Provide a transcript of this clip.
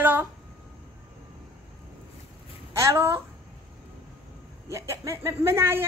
Hello? Hello? Yeah, mi nah hear.